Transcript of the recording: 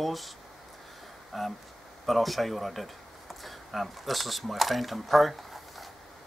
But I'll show you what I did. This is my Phantom Pro.